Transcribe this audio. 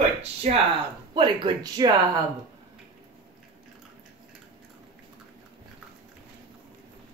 Good job. What a good job.